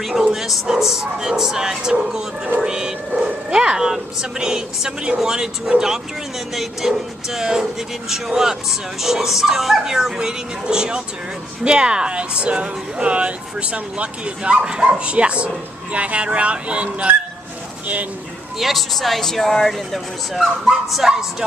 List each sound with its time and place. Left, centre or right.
0.2 s speech: centre; by 17.2 s right
18.6 s speech: centre